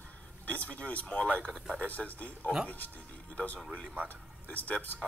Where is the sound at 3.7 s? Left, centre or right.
Left.